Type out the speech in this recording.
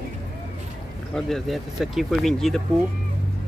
Carro deserto. Essa aqui foi vendida por